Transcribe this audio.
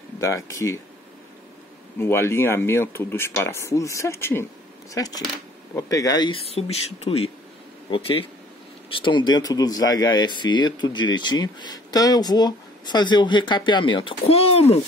Dá aqui no alinhamento dos parafusos certinho, certinho. Vou pegar e substituir, ok? Estão dentro dos HFE, tudo direitinho. Então eu vou fazer o recapeamento. Como?